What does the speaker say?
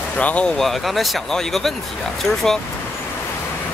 然后我刚才想到一个问题啊，就是说。